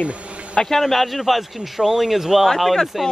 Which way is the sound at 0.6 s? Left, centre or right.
Centre.